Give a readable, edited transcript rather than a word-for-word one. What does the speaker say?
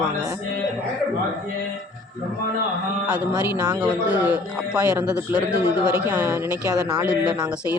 அது மாதிரி நாங்கள் வந்து அப்பா இறந்ததுக்குலேருந்து இது வரைக்கும் நினைக்காத நாள் இல்லை. நாங்கள் செய்கிற.